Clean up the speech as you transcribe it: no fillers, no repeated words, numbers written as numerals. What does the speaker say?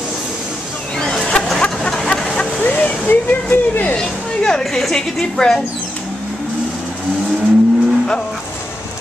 Keep your feet in. Oh my God, okay, take a deep breath. Oh.